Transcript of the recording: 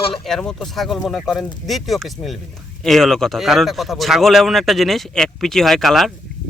এর মতো ছাগল মনে করেন দ্বিতীয় পিস মিলবি না। এই হলো কথা। কারণ এই একটা কথা বললাম। ছাগল এমন একটা জিনিস, এক পিচি হয় কালার।